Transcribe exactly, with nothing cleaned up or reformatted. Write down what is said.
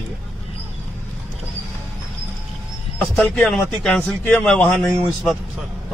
स्थल की अनुमति कैंसिल की है, मैं वहां नहीं हूं इस वक्त।